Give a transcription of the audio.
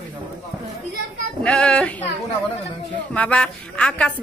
नै माबा आकाश।